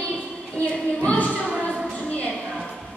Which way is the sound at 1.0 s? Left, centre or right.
Left.